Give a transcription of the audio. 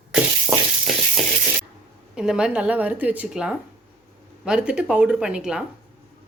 இந்த மாதிரி நல்லா வறுத்து வச்சுக்கலாம். வறுத்துட்டு பவுட்ரு பண்ணிக்கலாம்.